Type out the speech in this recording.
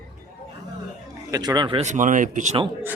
ఇక్కడ చూడండి ఫ్రెండ్స్, మనమే ఇప్పించినాం.